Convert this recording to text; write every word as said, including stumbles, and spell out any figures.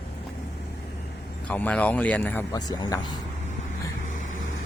เขามาร้องเรียนนะครับว่าเสียงดัง